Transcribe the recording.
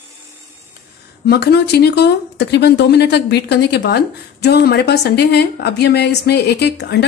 मक्खन और चीनी को तकरीबन 2 मिनट तक बीट करने के बाद जो हमारे पास अंडे हैं, अब ये मैं इसमें एक एक अंडा।